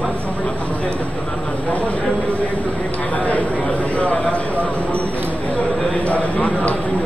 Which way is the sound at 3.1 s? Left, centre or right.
Left.